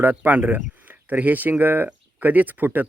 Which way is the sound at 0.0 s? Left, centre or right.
Right.